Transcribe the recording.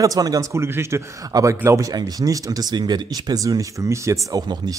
Zwar eine ganz coole Geschichte, aber glaube ich eigentlich nicht und deswegen werde ich persönlich für mich jetzt auch noch nicht